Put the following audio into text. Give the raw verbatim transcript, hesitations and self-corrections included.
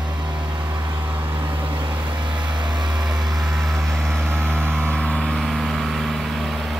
(no speech)